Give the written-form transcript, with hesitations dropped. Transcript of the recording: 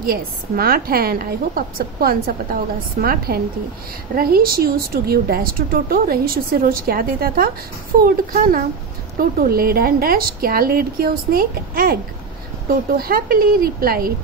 Yes, smart hen. I hope आप सबको answer पता होगा, स्मार्ट हैंड थी। Rahish used to give dash to Toto. Rahish उसे रोज क्या देता था? फूड, खाना। Toto laid and dash, क्या लेड किया उसने? एक egg. Toto happily replied.